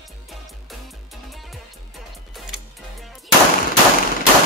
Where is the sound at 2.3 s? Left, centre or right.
Centre.